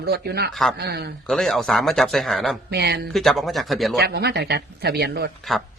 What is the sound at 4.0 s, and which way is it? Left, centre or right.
Speech, right.